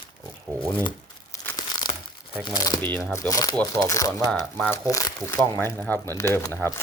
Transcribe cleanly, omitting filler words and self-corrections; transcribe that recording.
โอ้โหนี่ แพ็คมาอย่างดีนะครับ เดี๋ยวมาตรวจสอบดูก่อนว่ามาครบถูกต้องไหมนะครับ เหมือนเดิมนะครับ